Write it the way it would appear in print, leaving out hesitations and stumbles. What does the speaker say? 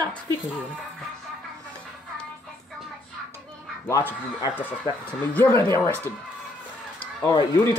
Stop speaking to him. Watch, if you act disrespectful to me, you're gonna be arrested. Alright, you need to.